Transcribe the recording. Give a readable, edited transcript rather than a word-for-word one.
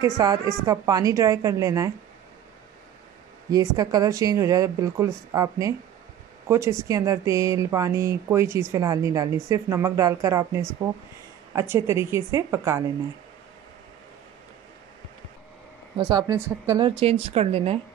के साथ इसका पानी ड्राई कर लेना है। ये इसका कलर चेंज हो जाए बिल्कुल। आपने कुछ इसके अंदर तेल पानी कोई चीज़ फ़िलहाल नहीं डालनी, सिर्फ नमक डालकर आपने इसको अच्छे तरीके से पका लेना है। बस आपने इसका कलर चेंज कर लेना है।